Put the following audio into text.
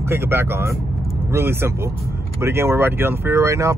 Click it back on. Really simple. But again, we're about to get on the freeway right now.